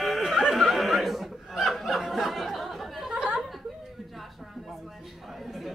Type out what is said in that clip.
I have to agree with Joshua on this one.